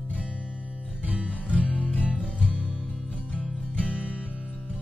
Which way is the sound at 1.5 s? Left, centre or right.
Left.